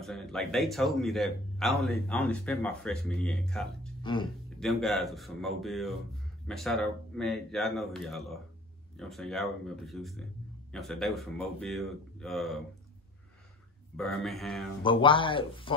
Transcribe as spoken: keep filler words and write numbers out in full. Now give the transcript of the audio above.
I'm saying? Like, they told me that I only I only spent my freshman year in college. Mm. Them guys were from Mobile. Man, shout out, man, y'all know who y'all are. You know what I'm saying? Y'all remember Houston. You know what I'm saying? They was from Mobile, uh, Birmingham. But why from